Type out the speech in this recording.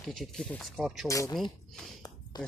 Kicsit ki tudsz kapcsolódni.